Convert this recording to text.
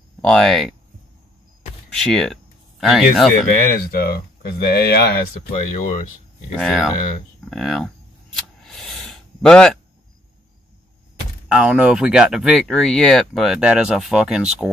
Like, shit. He gets the advantage, though, because the AI has to play yours. He gets the advantage. Yeah. But I don't know if we got the victory yet, but that is a fucking score.